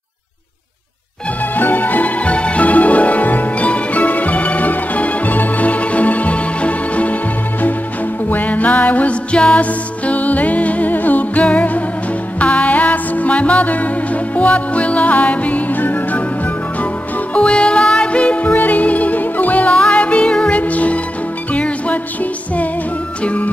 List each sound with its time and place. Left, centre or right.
1.5 s music: left
8.3 s music: left
17.3 s music: centre